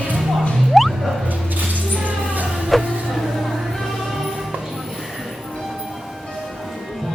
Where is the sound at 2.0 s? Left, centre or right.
Right.